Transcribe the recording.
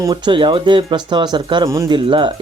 ಮುಚ್ಚೋ ಯಾವುದೇ ಪ್ರಸ್ತಾವ ಸರ್ಕಾರ ಮುಂದಿಲ್ಲ.